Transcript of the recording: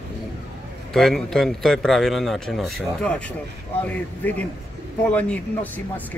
To je pravilan način nošenja. Tačno, ali vidim, pola njih nosi maske.